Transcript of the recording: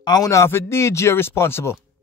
And we have a DJ responsible.